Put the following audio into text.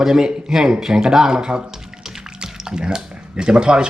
ก็จะไม่แห้งแข็งกระด้างนะครับ นี่นะฮะเดี๋ยวจะมาทอดให้